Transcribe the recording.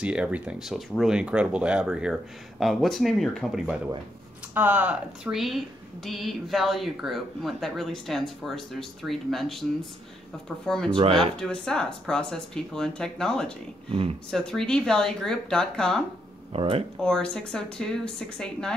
See everything. So it's really incredible to have her here. What's the name of your company, by the way? 3D Value Group. What that really stands for is there's three dimensions of performance you have to assess: process, people, and technology. So 3dvaluegroup.com. All right. Or 602-689.